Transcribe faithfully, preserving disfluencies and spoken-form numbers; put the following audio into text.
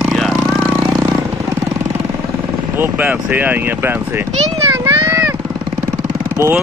वो भैंसे आई हैं, भैंसे। बोल।